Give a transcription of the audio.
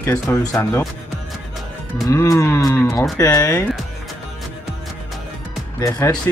Que estoy usando. Ok. De Hershey.